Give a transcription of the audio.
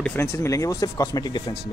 Differences मिलेंगे वो सिर्फ कॉस्मेटिक डिफरेंसेस।